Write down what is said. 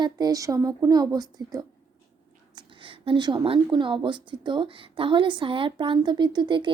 সাথে সমকোণে অবস্থিত, মানে সমান কোণে অবস্থিত, তাহলে ছায়ার প্রান্তবিন্দু থেকে।